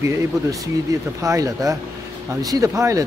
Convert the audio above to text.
Be able to see the pilot. Now you see the pilot.